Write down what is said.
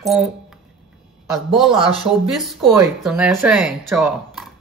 Com as bolachas ou biscoito, né, gente? Ó.